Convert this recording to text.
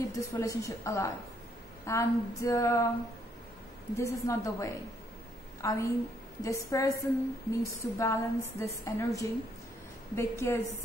Keep this relationship alive. And this is not the way. I mean, this person needs to balance this energy, because